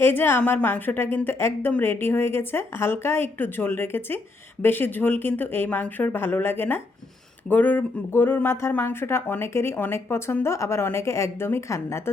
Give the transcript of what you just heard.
এই যে আমার মাংসটা কিন্তু একদম রেডি হয়ে গেছে। হালকা একটু ঝোল রেখেছি, বেশি ঝোল কিন্তু এই মাংসর ভালো লাগে না। গরুর মাথার মাংসটা অনেকেরই অনেক পছন্দ, আবার অনেকে একদমই খান না। তো।